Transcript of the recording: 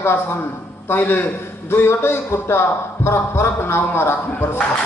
छन्, तैँले दुईवटै खुट्टा फरक फरक नाउमा राख्नुपर्छ।